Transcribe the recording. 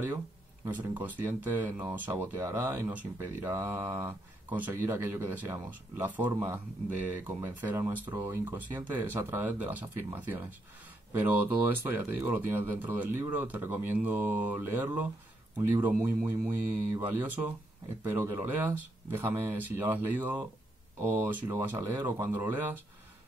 Nuestro inconsciente nos saboteará y nos impedirá conseguir aquello que deseamos. La forma de convencer a nuestro inconsciente es a través de las afirmaciones. Pero todo esto, ya te digo, lo tienes dentro del libro, te recomiendo leerlo. Un libro muy, muy, muy valioso. Espero que lo leas. Déjame si ya lo has leído o si lo vas a leer o cuando lo leas.